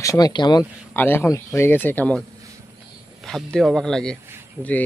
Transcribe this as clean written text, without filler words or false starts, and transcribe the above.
সময় কেমন আর এখন হয়ে গেছে কেমন, ভাবতে অবাক লাগে যে।